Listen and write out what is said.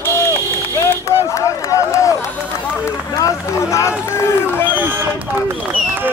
ნასი, ნასი, ვაი.